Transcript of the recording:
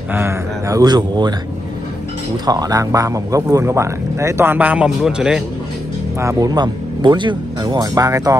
À, ui dồi ôi này. Phú Thọ đang 3 mầm gốc luôn các bạn ạ. Đấy, toàn 3 mầm luôn trở lên. 3 4 mầm, 4 chứ. À, đúng rồi, ba cái to.